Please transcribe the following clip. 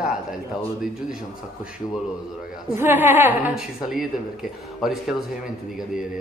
Il tavolo dei giudici è un sacco scivoloso, ragazzi. Non ci salite perché ho rischiato seriamente di cadere.